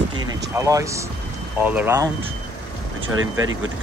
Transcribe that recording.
15-inch alloys all around, which are in very good